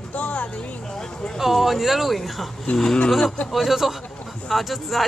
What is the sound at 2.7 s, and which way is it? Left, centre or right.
Speech, left.